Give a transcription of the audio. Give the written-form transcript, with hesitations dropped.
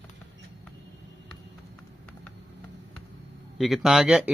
ये कितना आ गया?